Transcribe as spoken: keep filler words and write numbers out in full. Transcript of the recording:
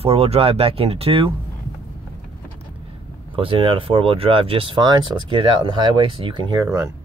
Four-wheel drive back into two. Goes in and out of four-wheel drive just fine, so let's get it out on the highway so you can hear it run.